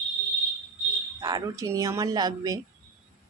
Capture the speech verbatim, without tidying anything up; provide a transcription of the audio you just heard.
আরও চিনি আমার লাগবে।